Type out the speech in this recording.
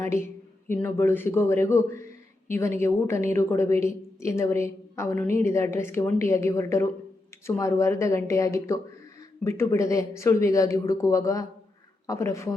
ಮಾಡಿ. ಇನ್ನೊಬ್ಬಳು ಸಿಗೋವರೆಗೂ ಇವನಿಗೆ ಊಟ ನೀರು ಕೊಡಬೇಡಿ ಎಂದವರೇ ಅವನು ನೀಡಿದ ಅಡ್ರೆಸ್ಗೆ ಒಂಟಿಯಾಗಿ ಹೊರಟರು. ಸುಮಾರು ಅರ್ಧ ಗಂಟೆಯಾಗಿತ್ತು. ಬಿಟ್ಟು ಬಿಡದೆ ಸುಳಿವಿಗಾಗಿ ಹುಡುಕುವಾಗ ಅವರ ಫೋನ್.